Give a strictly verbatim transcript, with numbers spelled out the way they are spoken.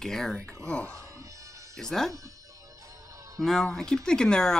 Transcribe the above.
Gehrig. Oh, is that? No, I keep thinking they're.